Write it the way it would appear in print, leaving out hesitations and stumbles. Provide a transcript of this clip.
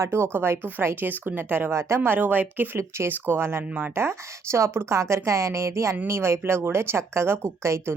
అటు ఒకవైపు ఫ్రై చేసుకున్న తర్వాత మరోవైపుకి ఫ్లిప్ చేసుకోవాలన్నమాట. సో అప్పుడు కాకరకాయ అనేది అన్ని వైపులా కూడా చక్కగా కుక్ అవుతుంది.